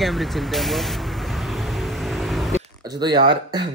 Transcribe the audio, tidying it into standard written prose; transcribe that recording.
कैमरे चलते हैं वो। अच्छा तो यार।